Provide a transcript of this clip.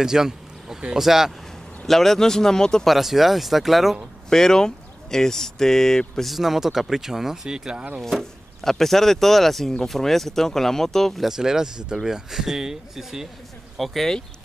Atención. Okay. O sea, la verdad no es una moto para ciudad, está claro, No. pero pues es una moto capricho, ¿no? Sí, claro. A pesar de todas las inconformidades que tengo con la moto, le aceleras y se te olvida. Sí. Ok.